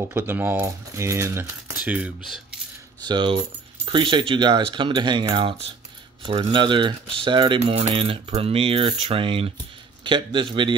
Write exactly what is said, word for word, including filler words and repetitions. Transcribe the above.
We'll put them all in tubes. So appreciate you guys coming to hang out for another Saturday morning Premier Train. Kept this video.